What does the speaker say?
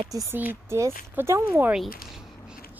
To see this, but don't worry.